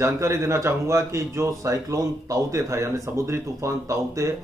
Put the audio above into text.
जानकारी देना चाहूंगा कि जो साइक्लोन ताउते था, यानी समुद्री तूफान ताउते,